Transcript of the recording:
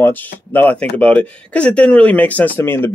Much now I think about it, because it didn't really make sense to me in the